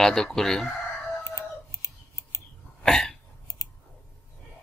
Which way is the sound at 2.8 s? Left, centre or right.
Centre.